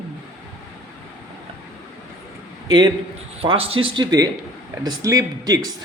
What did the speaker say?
এর ফার্স্ট হিস্ট্রিতে একটা slip disc.